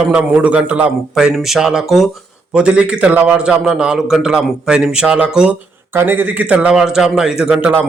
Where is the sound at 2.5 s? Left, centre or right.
Right.